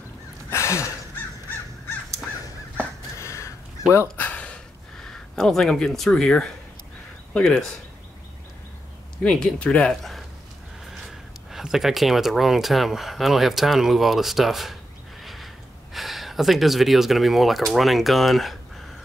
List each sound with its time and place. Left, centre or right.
0.5 s a sound: left
3.2 s crow: left
4.2 s a sound: centre
5.0 s speech: centre
9.2 s speech: centre
11.1 s speech: centre